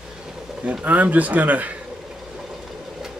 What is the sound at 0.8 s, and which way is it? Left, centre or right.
Speech, right.